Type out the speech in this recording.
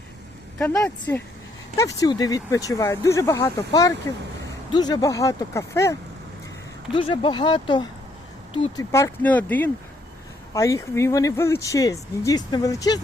Канадці та всюди відпочивають. Дуже багато парків, дуже багато кафе, дуже багато тут і парк не один, а їх і вони величезні, дійсно величезні.